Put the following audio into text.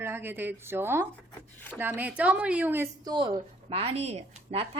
하게 됐죠. 그 다음에 점을 이용해서 또 많이 나타.